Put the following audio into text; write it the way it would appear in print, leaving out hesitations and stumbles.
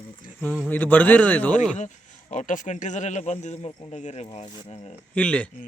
ಇದು ಬರ್ದಿರೋದು ಇದು. Out of ಕಂಟ್ರೀಸರೆಲ್ಲ ಬಂದು ಇದು ಮಾಡ್ಕೊಂಡು ಹೋಗ್ಯಾರ ಭಾಳ ಜನ. ಇಲ್ಲಿ.